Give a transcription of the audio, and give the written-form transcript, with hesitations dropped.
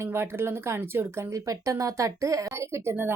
വാട്ടറിലൊന്ന് കാണിച്ചു കൊടുക്കുകയാണെങ്കിൽ പെട്ടെന്ന് ആ തട്ട് കിട്ടുന്നതാണ്.